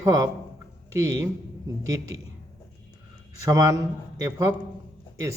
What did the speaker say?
Of T DT সমান F of S.